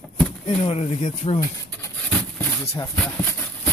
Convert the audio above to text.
In order to get through it, you just have to.